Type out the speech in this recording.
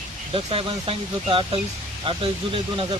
डख साहेबांनी सांगितलं होतं 28 जुलै 2000.